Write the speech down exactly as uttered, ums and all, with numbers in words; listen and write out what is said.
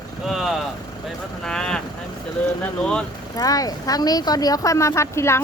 ก็ไปพัฒนาให้มันเจริญด้านโน้น ใช่ ทางนี้ก็เดี๋ยวค่อยมาพัดทีหลัง